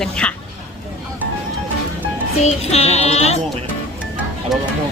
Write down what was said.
กันค่ะ ซีค่ะ เอารสมะม่วงไหมเอารสมะม่วง。